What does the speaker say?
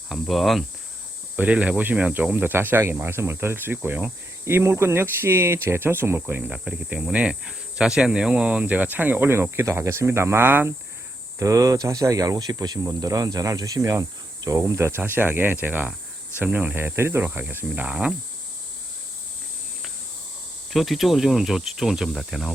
한번 의뢰를 해보시면 조금 더 자세하게 말씀을 드릴 수 있고요. 이 물건 역시 재전수 물건입니다. 그렇기 때문에 자세한 내용은 제가 창에 올려놓기도 하겠습니다만 더 자세하게 알고 싶으신 분들은 전화를 주시면 조금 더 자세하게 제가 설명을 해 드리도록 하겠습니다. 저 뒤쪽으로 저는 저 뒤쪽은 전부 다 대나무.